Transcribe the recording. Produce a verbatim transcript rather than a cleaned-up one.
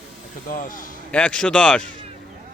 একশো দশ। একশো দশ।